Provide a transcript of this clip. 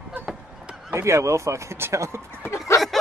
Maybe I will fucking jump.